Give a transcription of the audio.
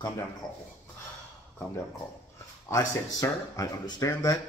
Calm down, Carl. Calm down, Carl. I said, sir, I understand that.